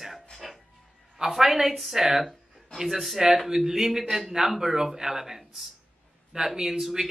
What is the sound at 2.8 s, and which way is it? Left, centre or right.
Speech, centre.